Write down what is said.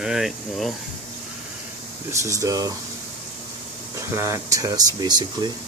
Alright, well, this is the plant test basically.